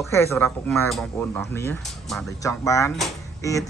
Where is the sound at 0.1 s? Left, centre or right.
Centre.